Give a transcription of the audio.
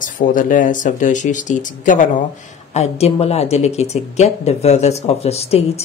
For the lawyers of the Osun State Governor Ademola Adeleke to get the verdict of the state.